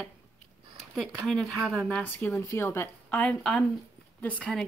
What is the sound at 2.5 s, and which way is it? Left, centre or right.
Speech, left.